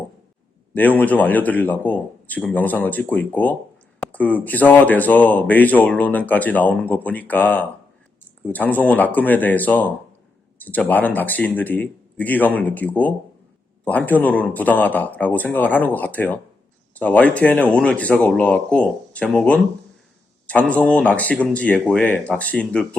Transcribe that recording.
내용을 좀 알려드리려고 지금 영상을 찍고 있고, 그 기사화돼서 메이저 언론에까지 나오는 거 보니까 그 장성호 낚금에 대해서 진짜 많은 낚시인들이 위기감을 느끼고 또 한편으로는 부당하다라고 생각을 하는 것 같아요. 자, YTN에 오늘 기사가 올라왔고 제목은 장성호 낚시금지 예고에 낚시인들.